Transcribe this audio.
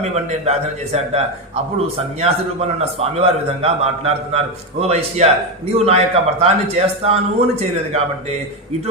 ఇవ్వండి అని ప్రార్థన చేశాట. అప్పుడు సన్యాసి రూపంలో ఉన్న స్వామివారి విధంగా మాట్లాడుతున్నారు. ఓ వైశ్య, నీవు నా యొక్క వ్రతాన్ని చేస్తాను అని చేయలేదు కాబట్టి.